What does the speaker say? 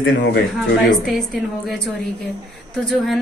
दिन हो गए। हाँ, 22-23 दिन हो गए चोरी के। तो जो है।